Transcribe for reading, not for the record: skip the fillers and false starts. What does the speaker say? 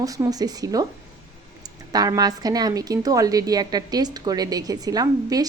মুসমুসে ছিল। তার মাঝখানে আমি কিন্তু অলরেডি একটা টেস্ট করে দেখেছিলাম, বেশ।